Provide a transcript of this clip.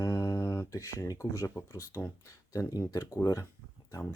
tych silników, że po prostu ten intercooler tam